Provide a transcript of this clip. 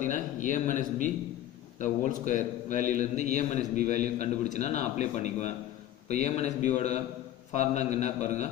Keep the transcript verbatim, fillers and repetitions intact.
பார்த்தீங்கன்னா A minus B the whole square வேல்யூலேருந்து A minus B value கண்டுபிடிச்சுன்னா நான் apply பண்ணிக்குவேன். இப்போ ஏ மைனஸ் பியோட ஃபார்முலா இங்கே என்ன பாருங்கள்.